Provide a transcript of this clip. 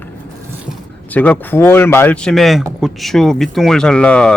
제가 9월 말쯤에 고추 밑둥을 잘라